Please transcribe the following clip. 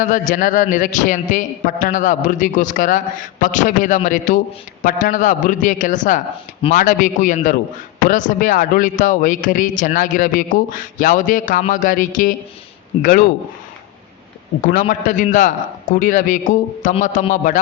ಜನರ ನಿರೀಕ್ಷೆಯಂತೆ ಪಟ್ಟಣದ ಅಭಿವೃದ್ಧಿಗೋಸ್ಕರ ಪಕ್ಷಭೇದ ಮರೆತು ಪಟ್ಟಣದ ಅಭಿವೃದ್ಧಿಯ ಕೆಲಸ ಮಾಡಬೇಕು ಎಂದರು. ಪುರಸಭೆ ಆಡಳಿತ ವೈಖರಿ ಚೆನ್ನಾಗಿರಬೇಕು. ಯಾವುದೇ ಕಾಮಗಾರಿಕೆಗಳು ಗುಣಮಟ್ಟದಿಂದ ಕೂಡಿರಬೇಕು. ತಮ್ಮ ತಮ್ಮ.